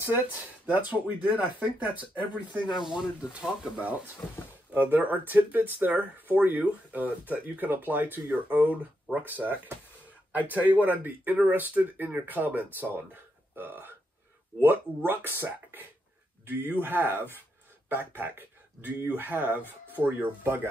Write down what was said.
That's it. That's what we did. I think that's everything I wanted to talk about. There are tidbits there for you that you can apply to your own rucksack. I tell you what I'd be interested in your comments on. What rucksack do you have, backpack, do you have for your bug